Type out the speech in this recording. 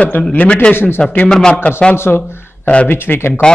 Certain limitations of tumor markers also which we can call.